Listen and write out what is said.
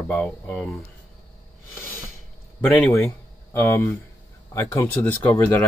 About. But anyway, I come to discover that